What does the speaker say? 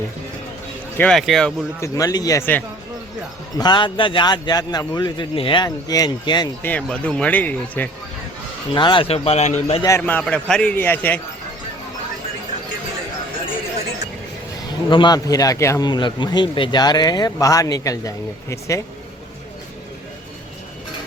કેવા કેવા બ્લુટૂથ મળી ગયા છે. બધા જાત જાતના બ્લુટૂથની હે ને તે ને તે ને તે બધું મળી રહ્યું છે. નાલા સોપારાની બજારમાં આપણે ફરી રહ્યા છે. घुमा फिरा के हम लोग वहीं पे जा रहे हैं, बाहर निकल जाएंगे फिर से।